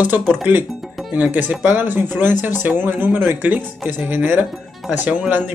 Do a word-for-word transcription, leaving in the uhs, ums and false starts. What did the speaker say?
Costo por clic, en el que se paga a los influencers según el número de clics que se genera hacia un landing.